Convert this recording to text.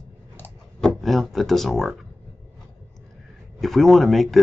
Well, that doesn't work. If we want to make